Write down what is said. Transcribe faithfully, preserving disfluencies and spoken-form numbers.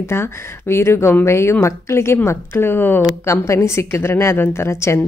ವೀರು ಗೊಂಬೆ. ಇವು ಮಕ್ಕಳಿಗೆ ಮಕ್ಕಳು ಕಂಪನಿ ಸಿಕ್ಕಿದ್ರೇ ಅದೊಂಥರ ಚೆಂದ.